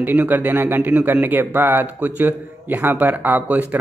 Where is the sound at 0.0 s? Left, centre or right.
Right.